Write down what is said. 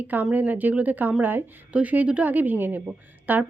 কামড়ে না, যেগুলোতে কামড়ায়, তো সেই দুটো আগে ভেঙে নেব। তারপর।